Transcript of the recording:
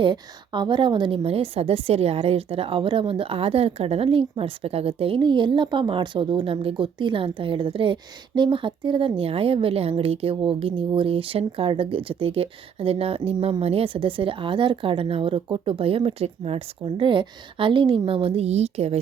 ಅವರ ಒಂದು ನಿಮ್ಮ ಮನೆ ಸದಸ್ಯರು ಯಾರೇ ಇರ್ತಾರೋ ಅವರ ಒಂದು ಆಧಾರ್ ಕಾರ್ಡನ್ನು ಲಿಂಕ್ ಮಾಡಿಸ್ಬೇಕಾಗುತ್ತೆ. ಇನ್ನು ಎಲ್ಲಪ್ಪ ಮಾಡಿಸೋದು ನಮಗೆ ಗೊತ್ತಿಲ್ಲ ಅಂತ ಹೇಳಿದ್ರೆ, ನಿಮ್ಮ ಹತ್ತಿರದ ನ್ಯಾಯಬೆಲೆ ಅಂಗಡಿಗೆ ಹೋಗಿ ನೀವು ರೇಷನ್ ಕಾರ್ಡ್ ಜೊತೆಗೆ ಅದನ್ನು ನಿಮ್ಮ ಮನೆಯ ಸದಸ್ಯರ ಆಧಾರ್ ಕಾರ್ಡನ್ನು ಅವರು ಕೊಟ್ಟು ಬಯೋಮೆಟ್ರಿಕ್ ಮಾಡಿಸ್ಕೊಂಡ್ರೆ ಅಲ್ಲಿ ನಿಮ್ಮ ಒಂದು eKYC.